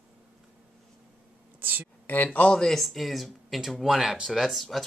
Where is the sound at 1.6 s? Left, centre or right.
Right.